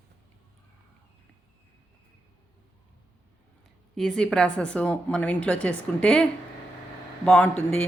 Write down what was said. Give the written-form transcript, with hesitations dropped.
Easy process, మనం ఇంట్లో చేసుకుంటే బాగుంటుంది.